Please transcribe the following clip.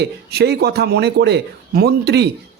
সেই কথা মনে করে মন্ত্রী।